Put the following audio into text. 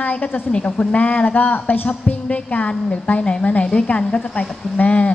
ก็จะสนิทกับคุณแม่ แล้วก็ไปช้อปปิ้งด้วยกัน หรือไปไหนมาไหนด้วยกันก็จะไปกับคุณแม่